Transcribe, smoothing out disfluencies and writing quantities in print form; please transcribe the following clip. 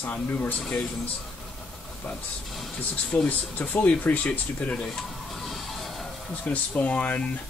On numerous occasions, but to fully appreciate stupidity, I'm just going to spawn.